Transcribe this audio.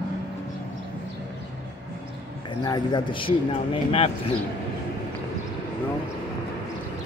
And now you got the street now named after him. You know?